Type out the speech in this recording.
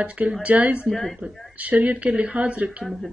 आजकल जायज़ मोहब्बत, शरीयत के लिहाज रख के मोहब्बत।